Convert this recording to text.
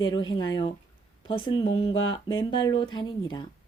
대로 행하여 벗은 몸과 맨발로 다니니라.